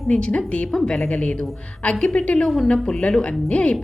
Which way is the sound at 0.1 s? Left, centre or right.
Left.